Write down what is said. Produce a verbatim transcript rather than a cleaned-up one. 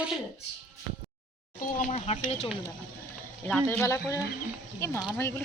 তো আমার হাঁটলে চলবে না রাতের বেলা করে। এ মা, আমার এগুলো।